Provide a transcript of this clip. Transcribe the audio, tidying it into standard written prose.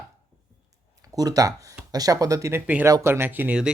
कुर्ता अशा पद्धतीने पेहराव करण्याचे निर्देश.